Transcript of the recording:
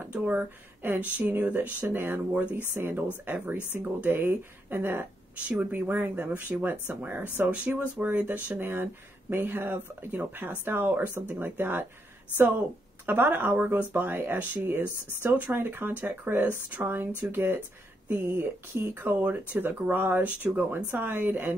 Door, and she knew that Shanann wore these sandals every single day and that she would be wearing them if she went somewhere. So she was worried that Shanann may have, you know, passed out or something like that. So about an hour goes by as she is still trying to contact Chris, trying to get the key code to the garage to go inside and